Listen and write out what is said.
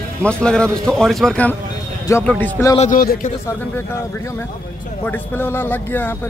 मस्त लग रहा है दोस्तों। और इस बार का जो आप लोग डिस्प्ले वाला जो देखे थे सार्जन भैया का वीडियो में, वो डिस्प्ले वाला लग गया यहाँ पर।